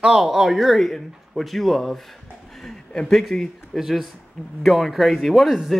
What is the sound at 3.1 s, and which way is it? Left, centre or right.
Speech, centre.